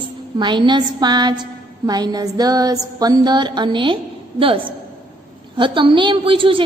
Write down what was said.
-5, -10, 15 અને 10. હવે તમને એમ પૂછ્યું છે.